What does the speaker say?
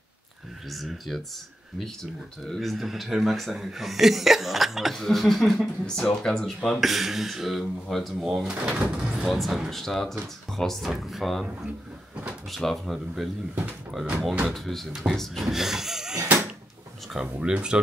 Und wir sind jetzt nicht im Hotel. Wir sind im Hotel Max angekommen. Wir schlafen heute. Ist ja auch ganz entspannt. Wir sind heute Morgen von Pforzheim gestartet, Rostock gefahren und schlafen heute in Berlin, weil wir morgen natürlich in Dresden spielen. Ist kein Problem.